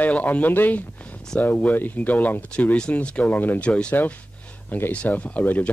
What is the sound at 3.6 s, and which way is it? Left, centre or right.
Speech, centre.